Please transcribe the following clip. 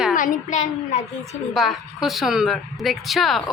Money plant লাগিয়েছি। বাহ, খুব সুন্দর। দেখছো?